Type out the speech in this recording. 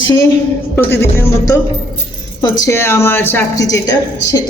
প্রতিদিনের মতো হচ্ছে আমার চাকরি যেটা সেটা।